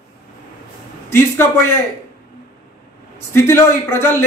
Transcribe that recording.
తీసుకుపోయే స్థితిలో ఈ ప్రజలు.